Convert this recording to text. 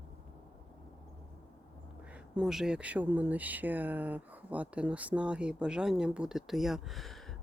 Може, якщо в мене ще хватить наснаги і бажання буде, то я